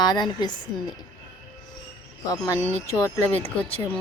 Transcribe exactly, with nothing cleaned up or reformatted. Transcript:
అనిపిస్తుంది. పాపం అన్ని చోట్ల వెతికొచ్చాము.